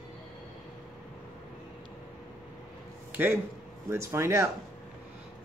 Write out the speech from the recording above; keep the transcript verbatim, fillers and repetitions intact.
Okay, let's find out.